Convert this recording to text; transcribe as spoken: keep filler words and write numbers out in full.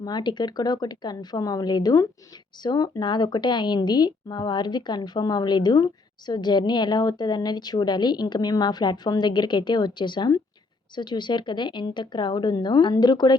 మా టికెట్ కూడా ఒకటి కన్ఫర్మ్ అవ్వలేదు. సో నాదొకటే అయింది, మా వారిది కన్ఫర్మ్ అవ్వలేదు. సో జర్నీ ఎలా అవుతుంది అన్నది చూడాలి. ఇంకా మేము మా ప్లాట్ఫామ్ దగ్గరికి అయితే వచ్చేసాం. సో చూసారు కదా ఎంత క్రౌడ్ ఉందో, అందరూ కూడా.